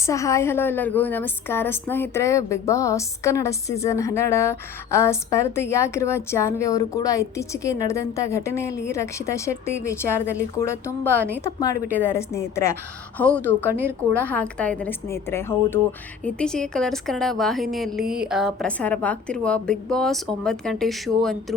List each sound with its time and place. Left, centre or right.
0.0 s a woman's voice: centre
13.7 s a woman's voice: centre
14.3 s a woman's voice: centre